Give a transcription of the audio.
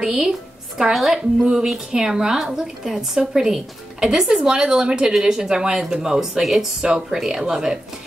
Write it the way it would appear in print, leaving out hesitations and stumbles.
Scarlett movie camera. Look at that, so pretty. This is one of the limited editions I wanted the most. Like, it's so pretty. I love it.